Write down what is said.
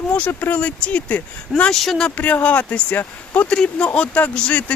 Може прилетіти, нащо напрягатися? Потрібно отак жити.